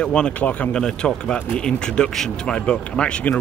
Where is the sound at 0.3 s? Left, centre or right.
Left.